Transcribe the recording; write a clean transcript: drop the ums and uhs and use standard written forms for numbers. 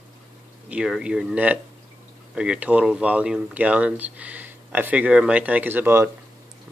Your net or your total volume gallons. I figure my tank is about